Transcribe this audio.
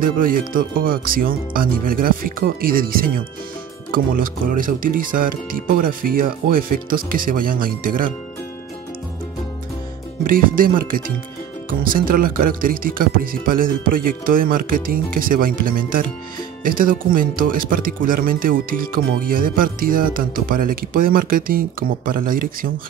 Del proyecto o acción a nivel gráfico y de diseño, como los colores a utilizar, tipografía o efectos que se vayan a integrar. Brief de marketing. Concentra las características principales del proyecto de marketing que se va a implementar. Este documento es particularmente útil como guía de partida tanto para el equipo de marketing como para la dirección.